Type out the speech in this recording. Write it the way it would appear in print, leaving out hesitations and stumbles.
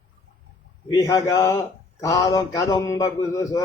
విహగా కాలం కదంబ.